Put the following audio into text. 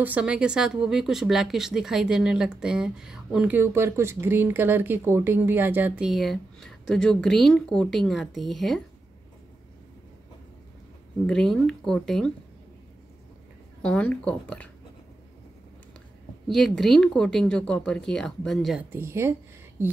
समय के साथ वो भी कुछ ब्लैकिश दिखाई देने लगते हैं, उनके ऊपर कुछ ग्रीन कलर की कोटिंग भी आ जाती है। तो जो ग्रीन कोटिंग आती है, green coating on copper, ये ग्रीन कोटिंग जो कॉपर की बन जाती है।